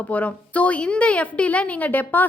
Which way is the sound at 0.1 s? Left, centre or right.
Left.